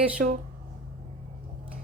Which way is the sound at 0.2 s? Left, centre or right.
Right.